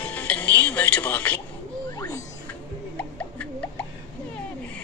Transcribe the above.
A new motorbike.